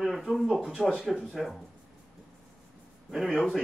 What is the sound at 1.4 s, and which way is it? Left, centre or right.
Speech, centre.